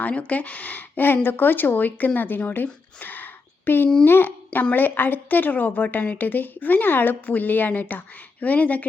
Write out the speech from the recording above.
ഞാനൊക്കെ എന്തൊക്കെയോ ചോദിക്കുന്നു അതിനോട്. പിന്നെ നമ്മൾ അടുത്തൊരു റോബോട്ടാണ് കേട്ടോ ഇത്. ഇവനാൾ പുലിയാണ് കേട്ടോ. ഇവനിതൊക്കെ.